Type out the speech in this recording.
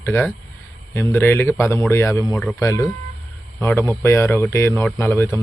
కరెక్ట్గా 8 రైళ్ళకి 1353 రూపాయలు. 136 ఒకటి, 149.